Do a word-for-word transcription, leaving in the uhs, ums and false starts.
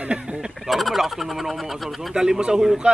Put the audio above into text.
Gago, malakas lang naman ako mga asar-sar. Dali mo sa hukay.